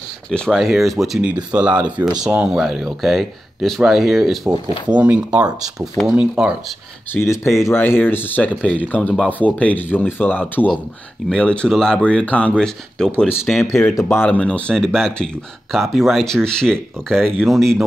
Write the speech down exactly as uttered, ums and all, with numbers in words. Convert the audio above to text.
This right here is what you need to fill out if you're a songwriter, okay? This right here is for performing arts, performing arts. See this page right here? This is the second page. It comes in about four pages. You only fill out two of them. You mail it to the Library of Congress. They'll put a stamp here at the bottom and they'll send it back to you. Copyright your shit, okay? You don't need no